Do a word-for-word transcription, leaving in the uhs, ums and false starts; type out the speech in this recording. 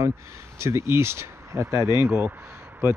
To the east at that angle, but